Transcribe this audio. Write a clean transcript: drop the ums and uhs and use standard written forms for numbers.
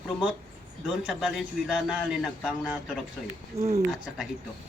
Promote doon sa Valenzuela na linagpang na Turagsoy at saka hito.